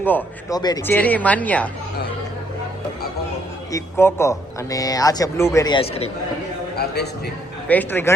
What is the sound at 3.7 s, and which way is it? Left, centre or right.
Speech, centre.